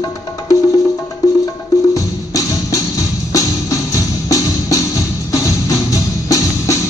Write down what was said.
(no speech)